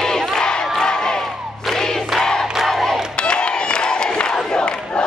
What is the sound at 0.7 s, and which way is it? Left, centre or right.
Crowd, left.